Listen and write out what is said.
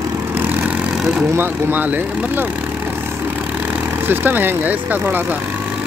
घुमा घुमा ले, मतलब सिस्टम हैंग है इसका थोड़ा सा।